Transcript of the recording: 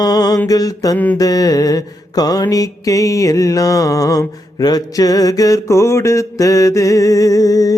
நாங்கள் தந்த காணிக்கை எல்லாம் இரட்சகர் கொடுத்தது.